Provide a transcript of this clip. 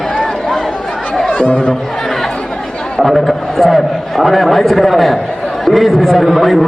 வரணும். சார், அண்ணே, மைக் இருக்கானே, DSP sir mic.